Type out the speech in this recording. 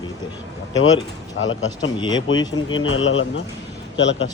అయితే వాటెవర్ చాలా కష్టం, ఏ పొజిషన్కైనా వెళ్ళాలన్నా చాలా కష్టం.